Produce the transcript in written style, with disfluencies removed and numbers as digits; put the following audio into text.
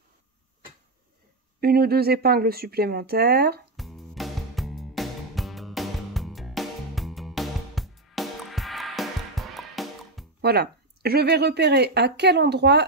Une ou deux épingles supplémentaires. Voilà. Je vais repérer à quel endroit